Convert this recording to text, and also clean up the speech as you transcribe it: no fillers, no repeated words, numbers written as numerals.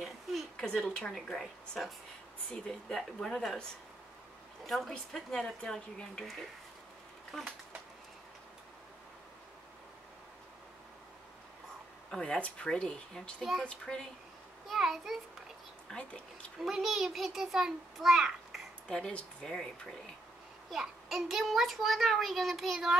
In because it'll turn it gray. So, see that one of those. Don't be putting that up there like you're going to drink it. Come on. Oh, that's pretty. Don't you think that's pretty? Yeah, it is pretty. I think it's pretty. We need to put this on black. That is very pretty. Yeah, and then which one are we going to put on?